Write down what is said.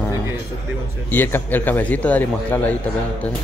Así que suscríbanse. Y el cafecito, Dari, mostrarlo ahí también.